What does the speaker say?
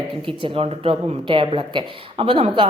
Kitchen counter ടോപ്പും ടേബിളൊക്കെ. അപ്പോൾ നമുക്ക്